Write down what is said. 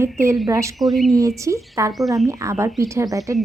তেল ব্রাশ করে নিয়েছি। তারপর আমি আবার পিঠার ব্যাটার।